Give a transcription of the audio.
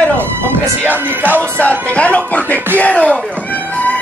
Aunque sea mi causa, te gano porque quiero.